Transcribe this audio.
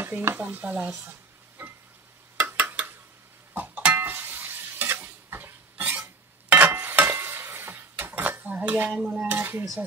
Ating pampalasa. Hahayaan muna natin siya.